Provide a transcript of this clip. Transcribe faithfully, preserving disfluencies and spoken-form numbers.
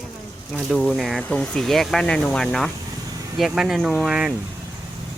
มาดูนะ ตรงสี่แยกบ้านนานวลเนาะ แยกบ้านนานวล